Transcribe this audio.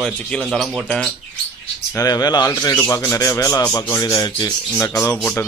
ஆயிடுச்சு. கீழே தளம் போட்டேன். நிறைய வேலை ஆல்டர்னேட்டிவ் பார்க்க நிறைய வேலை பார்க்க வேண்டியதாகிடுச்சு. இந்த கதவை போட்டது.